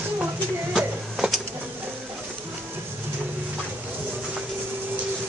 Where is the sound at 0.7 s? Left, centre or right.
Centre.